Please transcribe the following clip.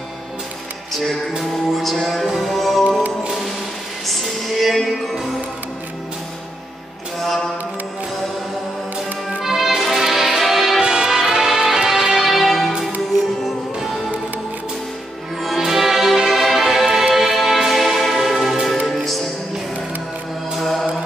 จะกูจะร้อง เสียง กลับมา อยู่ เป็นสัญญา